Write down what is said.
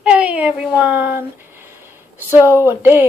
Hey everyone! So a day